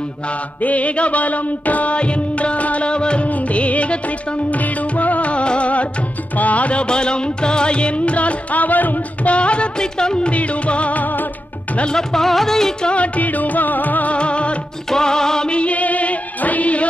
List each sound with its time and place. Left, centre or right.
0.6 s music: left
3.3 s music: left
9.3 s music: left
10.3 s music: left
11.9 s music: centre
12.8 s music: left
14.1 s music: left
14.9 s music: centre
15.5 s music: left